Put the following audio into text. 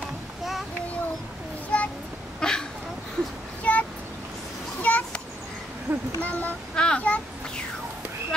Mama.